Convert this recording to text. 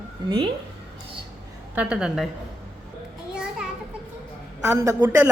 ഇനി തട്ടിടണ്ടേ? അന്ത കുട്ടി.